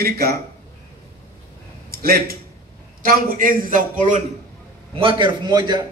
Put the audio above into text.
Shirika letu tangu enzi za ukoloni mwaka 1000.